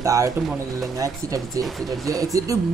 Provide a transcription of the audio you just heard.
താഴോട്ടും പോകണില്ലല്ലോ. ഞാൻ എക്സിറ്റ് അടിച്ച്, എക്സിറ്റ് അടിച്ച്, എക്സിറ്റ്.